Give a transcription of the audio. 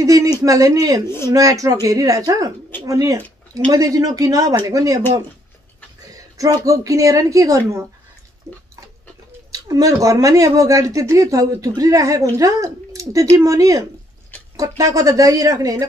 दिनिसमाले नि नयाँ ट्रक हेरिरहेछ, अनि मैले चाहिँ नकिन भनेको नि। अब ट्रक किनेर नि के गर्नु, मेरो घरमा नि अब गाडी त्यतिकै थुप्रिराखेको हुन्छ, त्यति म नि कता कता जाइराख्ने होइन।